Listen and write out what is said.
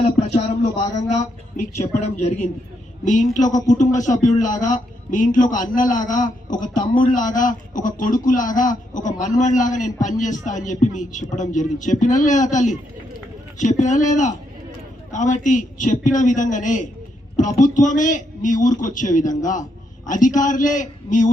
ప్రచారంలో భాగంగా మీకు చెప్పడం జరిగింది. మీ ఇంట్లో ఒక కుటుంబ సభ్యుడిలాగా, మీ ఇంట్లో ఒక అన్నలాగా, ఒక తమ్ముడిలాగా, ఒక కొడుకులాగా, ఒక మన్మడిలాగా నేను పనిచేస్తా అని చెప్పి మీకు చెప్పడం జరిగింది. చెప్పినా లేదా తల్లి? చెప్పినా లేదా? కాబట్టి చెప్పిన విధంగానే ప్రభుత్వమే మీ ఊరికి వచ్చే విధంగా, అధికారులే మీ